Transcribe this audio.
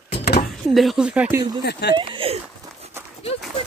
Nails right in the.